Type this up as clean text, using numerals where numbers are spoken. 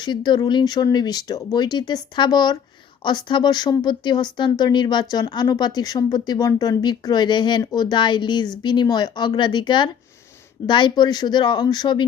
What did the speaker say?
প্রসিদ্ধ রুলিং সন্নিবিষ্ট। বইটিতে স্থাবর অস্থাবর সম্পত্তি হস্তান্তর, নির্বাচন, আনুপাতিক সম্পত্তি বন্টন, বিক্রয়, রেহেন ও দায়, লিজ, বিনিময়, অগ্রাধিকার, দায় পরিশোধের অংশ।